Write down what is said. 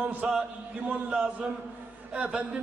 Limon lazım. Efendim.